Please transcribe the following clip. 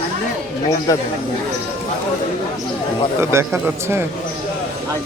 মুখটা দেখা যাচ্ছে।